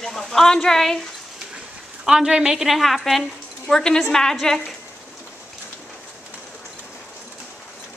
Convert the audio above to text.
Andre making it happen, working his magic.